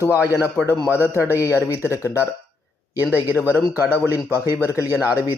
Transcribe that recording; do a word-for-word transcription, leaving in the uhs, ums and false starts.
எனப்படும் மத தடையை அறிவித்திருக்கின்றார். இந்த இருவரும் கடவுளின் பகைவர்கள் என அறிவித்து.